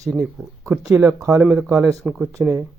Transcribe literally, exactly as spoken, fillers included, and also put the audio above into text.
నీకు. కుర్చీలో కాలు మీద కాలు వేసుకుని కూర్చుని.